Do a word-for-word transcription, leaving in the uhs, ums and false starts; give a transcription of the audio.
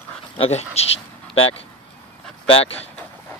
Okay, back, back.